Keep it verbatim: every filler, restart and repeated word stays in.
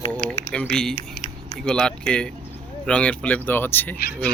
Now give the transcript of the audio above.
ও MV eagle আটকে রঙের প্রলেপ দেওয়া হচ্ছে এবং।